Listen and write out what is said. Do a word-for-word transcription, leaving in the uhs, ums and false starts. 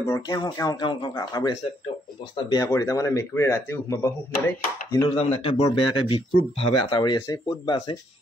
বৰ কেওঁ কেওঁ কেওঁ কেওঁ আটা মাৰি আছে, একদম অৱস্থা বেয়া কৰি। তাৰমানে মেকুৰীয়ে ৰাতিও ঘুমাব সুখ নেদে, দিনতো তাৰমানে একে বৰ বেয়াকৈ বিকৃতভাৱে আটা মাৰি আছে। ক'ত বা আছে।